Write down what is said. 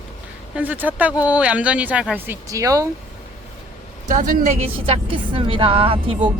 현수 차 타고 얌전히 잘 갈 수 있지요? 짜증내기 시작했습니다. 디복이.